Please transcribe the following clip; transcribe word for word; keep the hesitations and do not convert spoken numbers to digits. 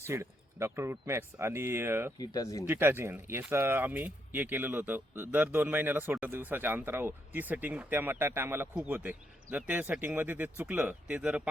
Seed, doctor रूटमॅक्स आणि अ, किटाझिन. किटाजिन याचा आम्ही हे केलेलं होतं. दर दोन महिन्याला सोळा दिवसाच्या अंतरावर ती सेटिंग त्या त्या टायमाला खूप होते. जर ते सेटिंगमध्ये ते चुकलं, ते जर.